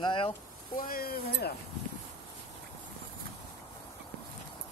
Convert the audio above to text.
Nail way over here.